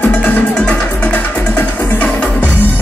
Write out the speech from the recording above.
(no speech)